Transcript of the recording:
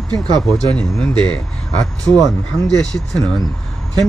캠핑카 버전이 있는데 아트원 황제 시트는